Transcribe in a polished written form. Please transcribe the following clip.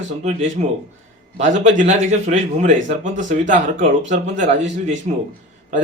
संतोष देशमुख, भाजप जिल्हाध्यक्ष सुरेश भुमरे, सरपंच सविता हरकळ, उपसरपंच राजश्री देशमुख.